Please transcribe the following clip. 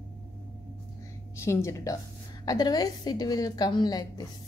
Hinged door. Otherwise it will come like this.